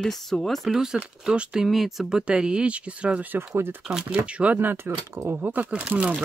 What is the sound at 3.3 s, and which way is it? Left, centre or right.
Speech, right.